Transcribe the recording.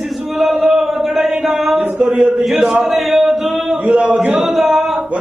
శిశువులలో ఒకడైన ఇస్కరియోతు యూదా ఇస్కరియోతు యూదా. యూదా.